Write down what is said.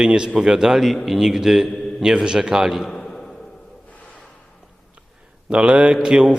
Nie spowiadali i nigdy nie wyrzekali. Dalekie.